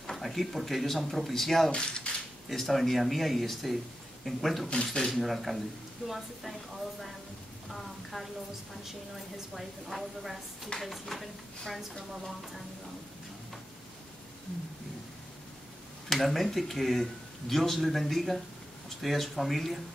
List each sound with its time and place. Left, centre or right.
0.1 s speech: centre
1.7 s speech: left
2.5 s speech: centre
7.7 s speech: centre
9.6 s speech: centre
16.1 s speech: centre